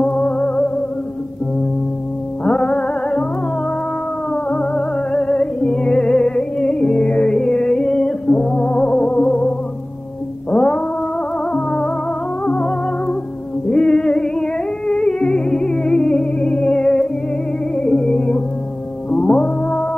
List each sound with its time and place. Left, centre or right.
0.0 s music: centre
2.4 s music: centre
4.3 s music: centre